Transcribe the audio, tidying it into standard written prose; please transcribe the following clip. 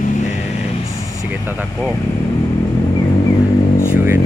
重忠公終焉。